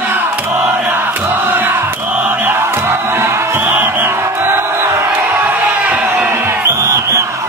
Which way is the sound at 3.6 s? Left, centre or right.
Right.